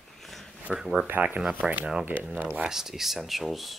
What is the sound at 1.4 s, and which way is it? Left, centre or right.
Speech, right.